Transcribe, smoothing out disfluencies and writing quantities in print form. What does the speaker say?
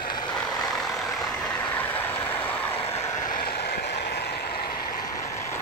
(no speech)